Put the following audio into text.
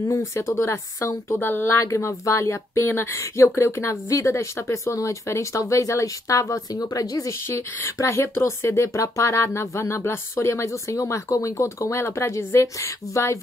Renúncia, toda oração, toda lágrima vale a pena. E eu creio que na vida desta pessoa não é diferente. Talvez ela estava, Senhor, para desistir, para retroceder, para parar na vanablassoria, mas o Senhor marcou um encontro com ela para dizer: vai.